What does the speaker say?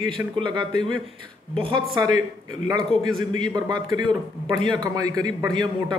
को लगाते हुए बहुत सारे लड़कों की ज़िंदगी बर्बाद करी और बढ़िया कमाई करी, बढ़िया मोटा।